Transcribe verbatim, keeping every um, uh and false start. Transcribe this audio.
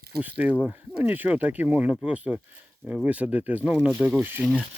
Пустило. Ну нічого, такі можна просто висадити знов на дорощення.